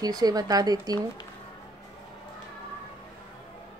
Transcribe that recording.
फिर से बता देती हूँ।